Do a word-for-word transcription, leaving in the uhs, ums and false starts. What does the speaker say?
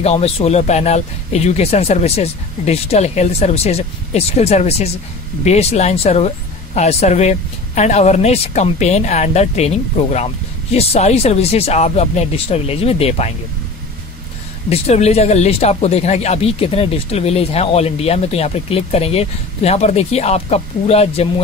गांव में solar panel, education services, digital health services, skill services, base line survey and awareness campaign and the training program, ये सारी services आप अपने digital village में दे पाएंगे। डिजिटल विलेज अगर लिस्ट आपको देखना है कि अभी कितने डिजिटल विलेज हैं ऑल इंडिया में, तो यहाँ पर क्लिक करेंगे तो यहाँ पर देखिए आपका पूरा जम्मू।